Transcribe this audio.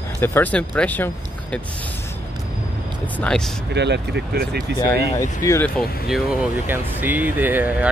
The first impression, it's nice. Mira la arquitectura de ese edificio ahí. It's beautiful. You can see the